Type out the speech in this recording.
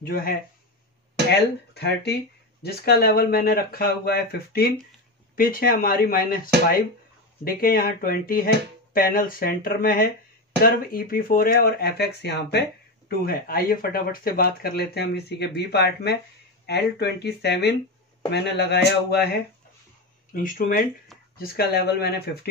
जो है L30, जिसका लेवल मैंने रखा हुआ है 15, पिच है हमारी -5, डिके यहाँ 20 है, पैनल सेंटर में है, कर्व EP4 है और FX यहाँ पे 2 है। आइए फटाफट से बात कर लेते हैं हम इसी के बी पार्ट में। L27 मैंने लगाया हुआ है इंस्ट्रूमेंट, जिसका लेवल मैंने 15।